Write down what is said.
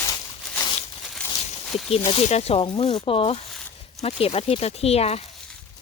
ไปกินอาทิตย์ละสองมื้อพอ มาเก็บอาทิตย์ละเที่ย